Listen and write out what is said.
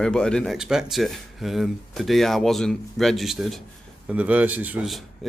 But I didn't expect it. The DR wasn't registered and the Versys was